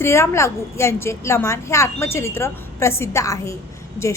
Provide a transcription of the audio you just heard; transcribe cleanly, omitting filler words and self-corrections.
श्रीराम लागू यांचे लमान हे आत्मचरित्र प्रसिद्ध आहे.